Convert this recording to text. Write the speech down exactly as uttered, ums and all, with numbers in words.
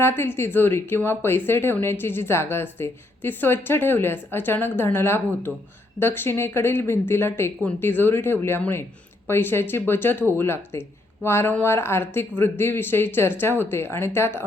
घरातील तिजोरी किंवा पैसे ठेवण्याची जी जागा असते ती स्वच्छ ठेवल्यास अचानक धनलाभ होतो. दक्षिणेकडील भिंतीला टेकून तिजोरी ठेवल्यामुळे पैशाची बचत होऊ लागते. वारंवार आर्थिक वृद्धीविषयी चर्चा होते आणि त्यात.